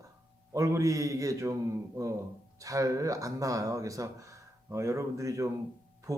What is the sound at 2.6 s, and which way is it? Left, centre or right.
Speech, right.